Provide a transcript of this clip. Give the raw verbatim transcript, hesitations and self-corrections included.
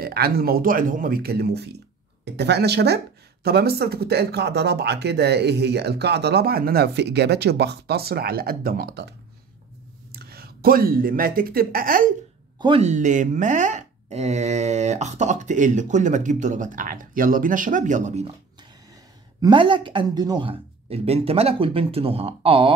عن الموضوع اللي هم بيتكلموا فيه. اتفقنا يا شباب؟ طب يا مستر، انت كنت قايل قاعدة رابعه كده، إيه هي القاعدة الرابعة؟ ان أنا في اجاباتي بختصر على قد ما أقدر. كل ما تكتب أقل كل ما آه، اخطائك تقل، كل ما تجيب درجات أعلى. يلا بينا يا شباب، يلا بينا. ملك and نهى، البنت ملك والبنت نهى.